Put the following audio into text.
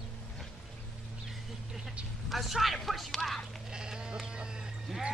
I was trying to push you out.